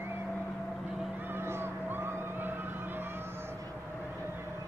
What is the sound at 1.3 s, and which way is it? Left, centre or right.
Vehicle, right.